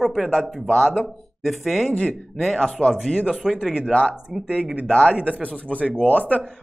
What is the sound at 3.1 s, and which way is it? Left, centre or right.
Speech, centre.